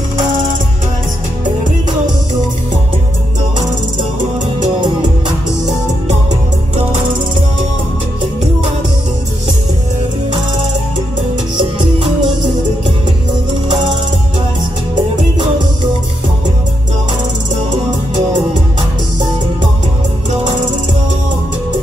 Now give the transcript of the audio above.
Lights, where it all go on and on and on and on, on and on and on. You know I can do the cherry light. So to you until the kill the lights, where it all go on and on and on and on, on and on and on.